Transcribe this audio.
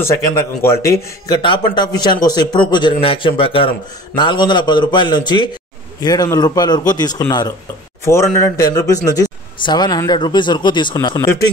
Second రకం quality. ఇక top and top విషయానికి వస్తే ఇప్పుడు జరిగిన యాక్షన్ ప్రకారం 410 రూపాయల నుంచి 700 రూపాయల వరకు తీసుకున్నారు. 410 రూపీస్ నుంచి 700 రూపీస్ వరకు తీసుకున్నారు. 15.